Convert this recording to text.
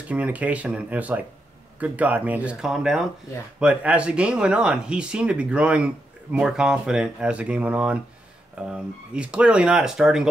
Miscommunication, and it was like, good God, man, just calm down. Yeah. But as the game went on, he seemed to be growing more confident as the game went on. He's clearly not a starting